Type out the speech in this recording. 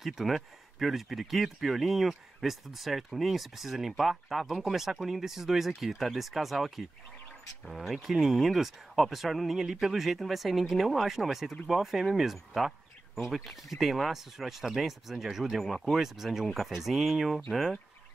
Né? Piolho de periquito, piolinho, ver se tá tudo certo com o ninho, se precisa limpar, tá? Vamos começar com o ninho desses dois aqui, tá? Desse casal aqui. Ai, que lindos. Ó, pessoal, no ninho ali, pelo jeito, não vai sair nem que nem um macho, não. Vai sair tudo igual a fêmea mesmo, tá? Vamos ver o que que tem lá, se o filhote tá bem, se tá precisando de ajuda em alguma coisa, se tá precisando de um cafezinho, né?